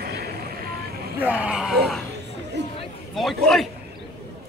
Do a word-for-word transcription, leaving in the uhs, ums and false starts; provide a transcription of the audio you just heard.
來過嚟。